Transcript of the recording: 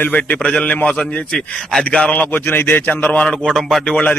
పెట్టి ప్రజల్ని మోసం చేసి అధికారంలోకి వచ్చిన ఇదే చంద్రబాబు నాయుడు కూటమి పార్టీ వాళ్ళు.